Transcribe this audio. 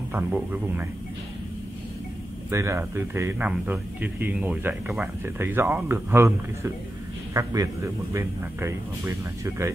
Toàn bộ cái vùng này. Đây là ở tư thế nằm thôi, chứ khi ngồi dậy các bạn sẽ thấy rõ được hơn cái sự khác biệt giữa một bên là cấy và bên là chưa cấy.